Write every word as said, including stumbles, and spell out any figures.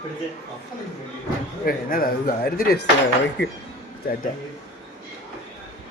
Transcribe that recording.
എന്നാ ദാരിദ്ര്യം. ടാറ്റ.